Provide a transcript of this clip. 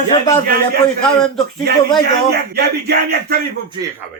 Proszę bardzo, ja pojechałem do księgowego. Ja widziałem, jak taryfą przyjechałeś.